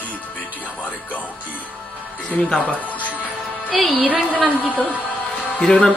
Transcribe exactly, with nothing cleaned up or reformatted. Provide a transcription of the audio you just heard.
बेटी हमारे गांव की सिमी थापा। ए, हिरोइनको नाम के त? हिरोको नाम।